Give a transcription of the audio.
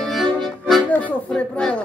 Meu sofrer pra ela.